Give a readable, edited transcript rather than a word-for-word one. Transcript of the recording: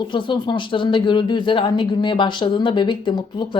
Ultrason sonuçlarında görüldüğü üzere anne gülmeye başladığında bebek de mutlulukla.